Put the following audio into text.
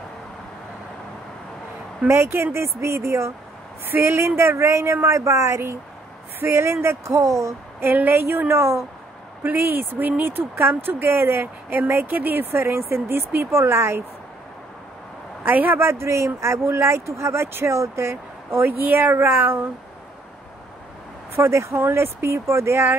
Making this video, feeling the rain in my body, feeling the cold, and let you know, please, we need to come together and make a difference in these people's life. I have a dream. I would like to have a shelter all year round for the homeless people. They are